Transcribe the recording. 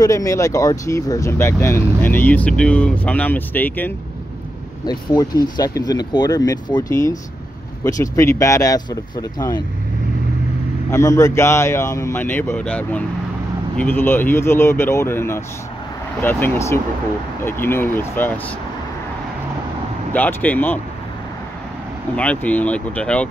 They made like a RT version back then, and they used to do, if I'm not mistaken, like 14 seconds in the quarter, mid 14s, which was pretty badass for the time. I remember a guy in my neighborhood had one. He was a little bit older than us, but that thing was super cool. Like, you knew it was fast. Dodge came up, in my opinion, like with the Hellcat.